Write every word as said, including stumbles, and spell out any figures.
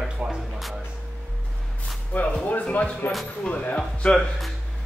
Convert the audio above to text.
Twice as much ice. Well, the water's much, much cooler now. So.